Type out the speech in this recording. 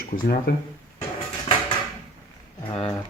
Зняти.